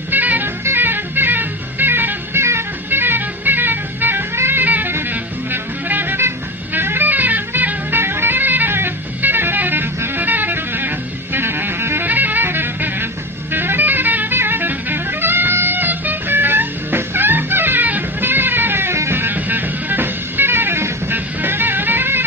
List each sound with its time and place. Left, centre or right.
0.1 s music: right